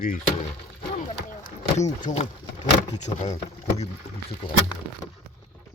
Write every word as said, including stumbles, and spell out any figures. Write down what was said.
게 있어요. 그건 뭔데요? 등 저거 더 붙여봐요. 거기 있을 것 같아요.